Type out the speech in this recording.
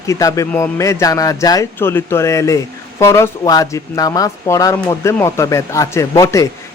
কিতাবে মর্মে জানা যায়, চলিত রেলে ফরজ ওয়াজিব নামাজ পড়ার মধ্যে মতভেদ আছে বটে।